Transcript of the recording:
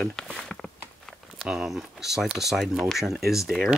Side-to-side motion is there.